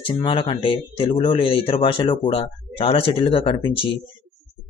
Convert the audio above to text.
సినిమాల కంటే తెలుగులో లేదా ఇతర భాషల్లో కూడా చాలా సెటిల్గా కనిపించి.